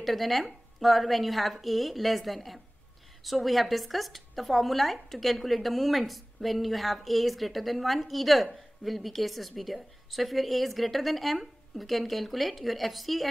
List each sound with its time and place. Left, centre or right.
0.0 s speech: centre